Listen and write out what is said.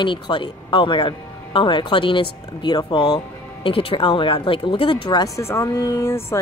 I need Clawdeen. Oh my god. Oh my god, Clawdeen is beautiful. And Katrina, oh my god, like look at the dresses on these.